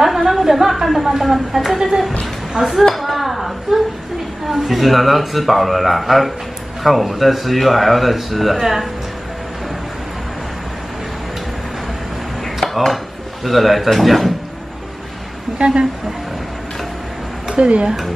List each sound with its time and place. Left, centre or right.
0.0 s a sound: centre
1.0 s speech: centre
1.8 s a sound: centre
2.6 s speech: right
2.9 s a sound: centre
4.5 s speech: centre
12.5 s speech: centre
15.6 s speech: right
17.6 s speech: right